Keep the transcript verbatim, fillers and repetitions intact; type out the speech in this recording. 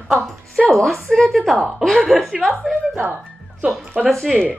あ、そうや、忘れてた。私忘れてた。そう、私。